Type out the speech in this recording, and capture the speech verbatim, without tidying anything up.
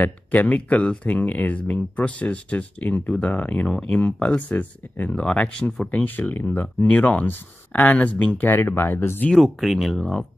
That chemical thing is being processed into the, you know, impulses in the or action potential in the neurons, and is being carried by the zero cranial nerve.